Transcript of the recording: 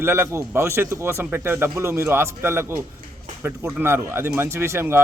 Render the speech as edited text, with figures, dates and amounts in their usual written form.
పిల్లలకు భవిష్యత్తు కోసం పెట్టే డబ్బులు మీరు హాస్పిటళ్లకు పెట్టుకుంటున్నారు. అది మంచి విషయం కాదు.